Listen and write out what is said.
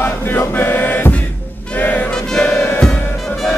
Πατριωμένοι.